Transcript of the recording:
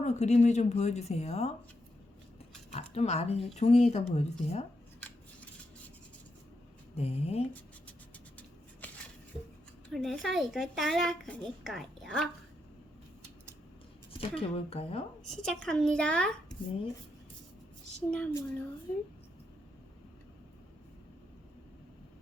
그림을 좀 보여주세요. 아, 좀 아래 종이에다 보여주세요. 네. 그래서 이걸 따라 그릴 거예요. 시작해 볼까요? 시작합니다. 네. 시나모롤.